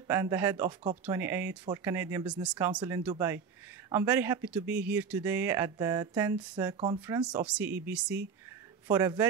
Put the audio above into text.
And the head of COP28 for Canadian Business Council in Dubai. I'm very happy to be here today at the 10th conference of CEBC for a very